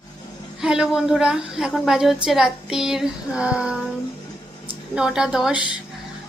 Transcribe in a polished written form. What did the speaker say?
Hello বন্ধুরা, এখন বাজে হচ্ছে রাত্রির 9:10।